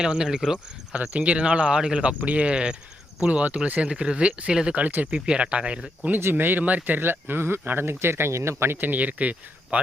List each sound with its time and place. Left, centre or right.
0.0 s speech: centre
1.2 s speech: right
4.8 s speech: right
5.1 s speech: centre
6.3 s speech: right
7.9 s speech: right
8.8 s speech: right